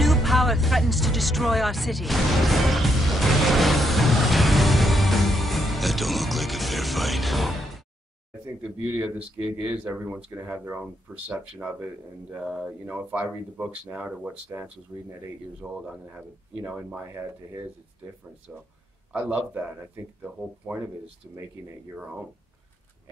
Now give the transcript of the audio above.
New power threatens to destroy our city. That don't look like a fair fight. I think the beauty of this gig is everyone's going to have their own perception of it, and you know, if I read the books now to what Stantz was reading at 8 years old, I'm going to have it, you know, in my head to his, it's different. So I love that. I think the whole point of it is to making it your own.